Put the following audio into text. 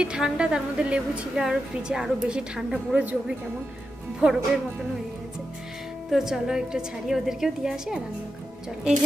ঠান্ডা, তার মধ্যে লেবু ছিল আরও ফ্রিজে, আরও বেশি ঠান্ডা, পুরো জমে কেমন বরফের মতন হয়ে গেছে। তো চলো একটু ছাড়িয়ে ওদেরকেও দিয়ে আসি আর আমিও খাবো। চলো। এই যে।